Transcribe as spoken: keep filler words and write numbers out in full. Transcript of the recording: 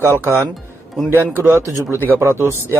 Dikekalkan, undian kedua tujuh puluh tiga peratus.